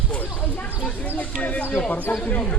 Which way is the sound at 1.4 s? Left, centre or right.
Left.